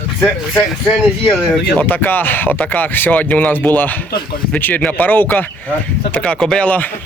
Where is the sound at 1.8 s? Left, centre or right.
Left.